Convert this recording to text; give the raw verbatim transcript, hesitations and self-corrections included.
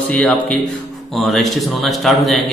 से आपके रजिस्ट्रेशन होना स्टार्ट हो जाएंगे।